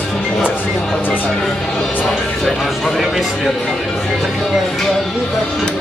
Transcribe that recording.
Во время исследования.